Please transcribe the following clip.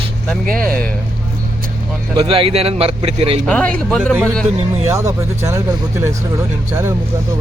ನನಗೆ ಮದುವೆ ಆಗಿದೆ ಅನ್ನೋದು ಮರ್ತ್ ಬಿಡ್ತೀರಾ ಇಲ್ಲಿ? ಇಲ್ಲಿ ಬಂದ್ರೆ ದಯವಿಟ್ಟು ನಿಮ್ಮ ಯಾವ್ದಪ್ಪ ಇದು ಚಾನೆಲ್ಗಳು ಗೊತ್ತಿಲ್ಲ ಹೆಸರುಗಳು, ನಿಮ್ಮ ಚಾನೆಲ್ ಮುಖಾಂತರ.